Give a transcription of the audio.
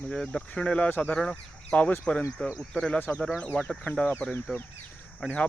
म्हणजे दक्षिणेला साधारण पावसपर्यंत, उत्तरेला साधारण वाटत खंडाळापर्यंत. आणि हा